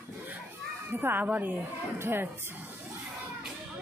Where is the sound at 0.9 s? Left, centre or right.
Right.